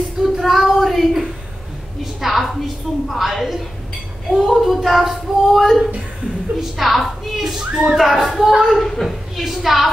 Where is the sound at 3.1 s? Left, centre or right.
Centre.